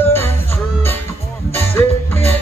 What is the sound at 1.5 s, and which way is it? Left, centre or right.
Music, centre.